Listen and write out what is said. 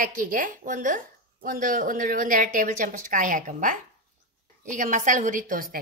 ಅಕ್ಕಿಗೆ ಒಂದು ಒಂದು ಒಂದು ಒಂದೆರಡು ಟೇಬಲ್ ಚಮಚ ಕಾಯಿ ಹಾಕಂಬ. ಈಗ ಮಸಾಲೆ ಹುರಿ ತೋರಿಸ್ತೆ.